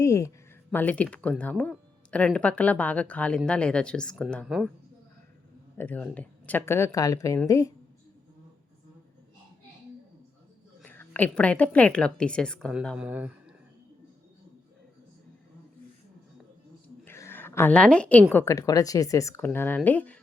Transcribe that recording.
మళ్ళీ తిప్పుకుందాము. రెండు పక్కల బాగా కాలిందా లేదా చూసుకుందాము. ఇదిగోండి, చక్కగా కాలిపోయింది. ఇప్పుడైతే ప్లేట్లోకి తీసేసుకుందాము. అలానే ఇంకొకటి కూడా చేసేసుకున్నానండి.